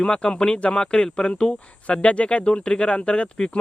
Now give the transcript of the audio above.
विमा कंपनी जमा करेल. परंतु सध्या जे काही दोन ट्रिगर अंतर्गत पीक विमा.